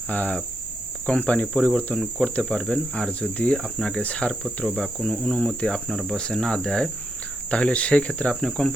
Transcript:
Company পরিবর্তন করতে পারবেন। আর যদি আপনাকে ছাড়পত্র বা কোনো অনুমতি আপনার বসে না দেয়, তাহলে সেই ক্ষেত্রে আপনি।